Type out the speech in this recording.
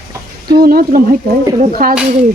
तू ना, तुला माहित आहे, तुला खाज वगैरे.